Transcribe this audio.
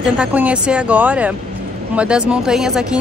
Tentar conhecer agora uma das montanhas aqui.